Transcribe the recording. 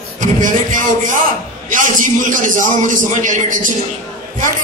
प्यारे क्या हो गया? यार अजीब मुल्क का निज़ाम है, मुझे समझ नहीं आ रही, मैं टेंशन। क्या?